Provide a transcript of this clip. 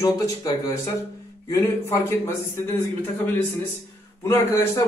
Conta çıktı arkadaşlar. Yönü fark etmez. İstediğiniz gibi takabilirsiniz. Bunu arkadaşlar.